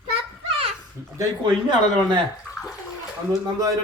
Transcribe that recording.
ഈ കൊഴിഞ്ഞാണല്ലോ പെണ്ണേ. നന്ദു.